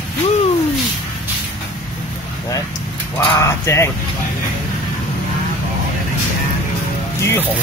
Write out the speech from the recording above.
Đấy. Wow, 正！豬紅。